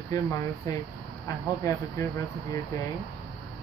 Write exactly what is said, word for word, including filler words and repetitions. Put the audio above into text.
Good Mother's Day. I hope you have a good rest of your day.